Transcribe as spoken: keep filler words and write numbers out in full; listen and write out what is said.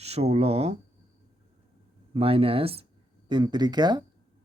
ষোলো মাইনাস তিন ত্রিকা।